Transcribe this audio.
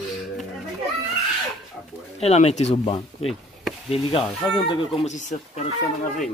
E la metti sul banco, vedi? Delicato, fai conto che come si sta accarezzando una femmina.